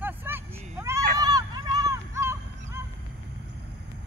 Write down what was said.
Go switch! Around! Around! Go!